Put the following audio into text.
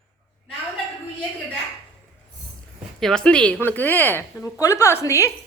நான் வந்து ஏ வசந்தி, உனக்கு கொழுப்பா வசந்தி?